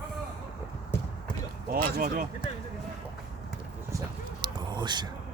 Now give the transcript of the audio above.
어, 좋아 좋아. 어씨.